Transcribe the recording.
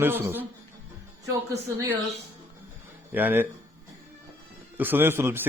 Isınıyorsunuz. Olsun. Çok ısınıyoruz. Yani ısınıyorsunuz. Bir